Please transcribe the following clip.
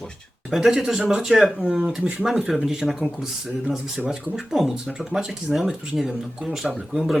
Pamiętajcie też, że możecie tymi filmami, które będziecie na konkurs do nas wysyłać, komuś pomóc. Na przykład macie jakichś znajomych, którzy, nie wiem, no, kują szable, kują broń.